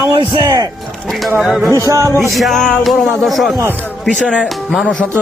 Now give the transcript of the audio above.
হইছে বিশাল বিশাল বড় মাছ দর্শক, পিছনে মানুষ।